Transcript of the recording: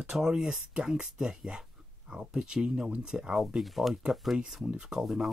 Notorious gangster, yeah. Al Pacino, isn't it? Al Big Boy Caprice, wonder if called him Al.